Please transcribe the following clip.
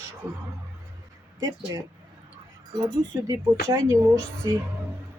Тепер кладу сюди по чайній ложці.